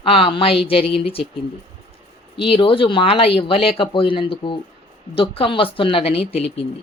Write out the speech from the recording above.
ఆ అమ్మాయి జరిగింది చెప్పింది. ఈరోజు మాల ఇవ్వలేకపోయినందుకు దుఃఖం వస్తున్నదని తెలిపింది.